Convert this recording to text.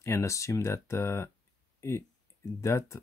And assume that that